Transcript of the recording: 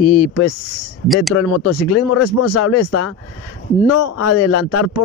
Y pues dentro del motociclismo responsable está no adelantar por